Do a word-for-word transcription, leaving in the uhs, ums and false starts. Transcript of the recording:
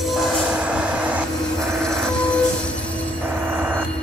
(no speech)